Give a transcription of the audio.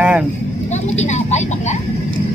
Yan. Mo tinapay, bakla?